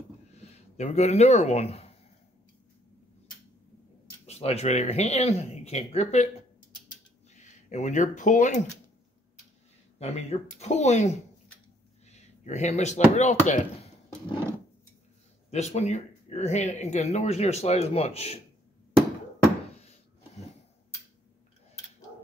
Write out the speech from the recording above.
Then we go to the newer one. Slides right out of your hand. You can't grip it. And when you're pulling, I mean you're pulling, your hand may slide right off that. This one, your hand ain't gonna nowhere near slide as much.